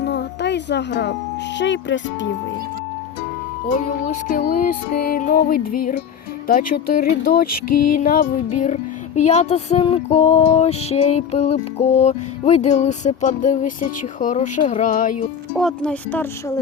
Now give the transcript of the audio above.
Та й заграв, ще й приспівує. Ой, у лиски, лиски, новий двір, та чотири дочки на вибір. П'ята синко, ще й Пилипко. Вийди, лисе, подивися, чи хороше граю. От найстарша.